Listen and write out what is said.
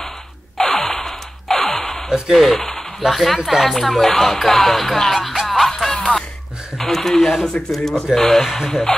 Es que la gente está muy loca. Ok, ya nos excedimos. Ok.